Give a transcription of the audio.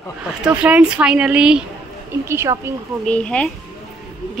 तो friends finally इनकी shopping हो गई है।